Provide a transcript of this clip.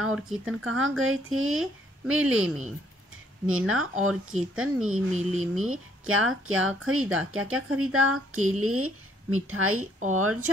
और केतन कहाँ गए थे? मेले में। नैना और केतन ने मेले में क्या क्या खरीदा? क्या क्या खरीदा? केले, मिठाई और।